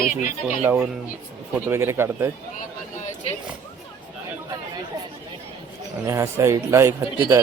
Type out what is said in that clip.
Phone लावून photo वगैरे काढतायत. आणि ह्या साईडला एक हत्ती तयार.